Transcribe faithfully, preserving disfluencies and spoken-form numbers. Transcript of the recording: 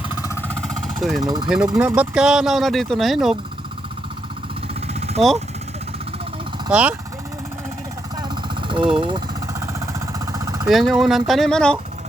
Ito, hinog. Hinog na. Ba't ka nauna dito na hinog? Oh? Ha? Yan yung mga hindi nasaktan. Oo. Yan yung unang tanim, ano?